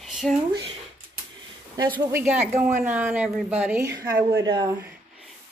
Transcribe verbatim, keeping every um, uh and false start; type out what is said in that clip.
So that's what we got going on, everybody. I would uh,